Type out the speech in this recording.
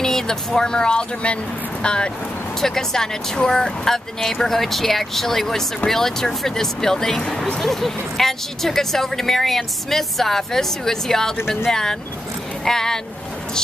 The former alderman took us on a tour of the neighborhood. She actually was the realtor for this building. And she took us over to Marianne Smith's office, who was the alderman then, and